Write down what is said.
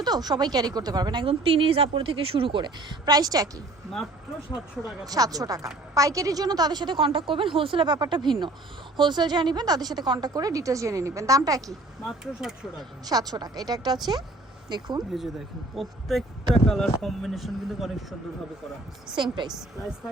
তো সবাই ক্যারি করতে পারবেন, একদম টিনেজ আপুর থেকে শুরু করে। প্রাইসটা কি? মাত্র 700 টাকা। 700 টাকা। পাইকারির জন্য তাদের সাথে কন্ট্যাক্ট করবেন, হোলসেলের ব্যাপারটা ভিন্ন। হোলসেল যারা নেবেন তাদের সাথে কন্ট্যাক্ট করে ডিটেলস জেনে নেবেন। দামটা কি? মাত্র 700 টাকা। 700 টাকা। এটা একটা আছে, দেখুন। এই যে দেখেন, প্রত্যেকটা কালার কম্বিনেশন কিন্তু অনেক সুন্দরভাবে করা হয়েছে। Same price. Price.